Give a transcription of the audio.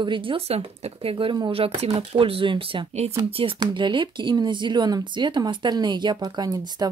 Повредился, так как я говорю, мы уже активно пользуемся этим тестом для лепки, именно зеленым цветом. Остальные я пока не доставала.